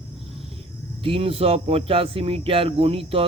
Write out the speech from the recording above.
385 metre গণিত।